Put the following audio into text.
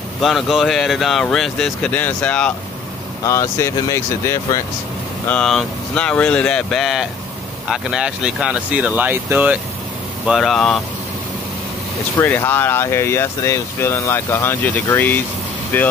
Gonna go ahead and rinse this Kidence out, see if it makes a difference. It's not really that bad. I can actually kind of see the light through it, but it's pretty hot out here. Yesterday it was feeling like 100 degrees.